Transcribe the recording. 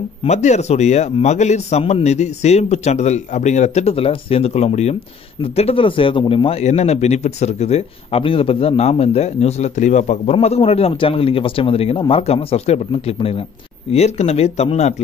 மத்திய அரசுடைய மகளிர் சம்மன் நிதி சேமிப்பு சான்றிதழ் அப்படிங்கிற திட்டத்தில் சேர்ந்து கொள்ள முடியும். இந்த திட்டத்தில் சேர்றது மூலிமா என்னென்ன பெனிஃபிட்ஸ் இருக்குது அப்படிங்கிறத பற்றி தான் நாம் இந்த நியூஸில் தெளிவாக பார்க்க போகிறோம். அதுக்கு முன்னாடி நம்ம சேனலுக்கு நீங்கள் ஃபஸ்ட் டைம் வந்துறீங்கன்னா மறக்காமல் subscribe button click பண்ணிடுங்க. ஏற்கனவே தமிழ்நாட்டில்